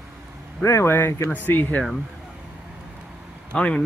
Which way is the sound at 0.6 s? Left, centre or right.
Left.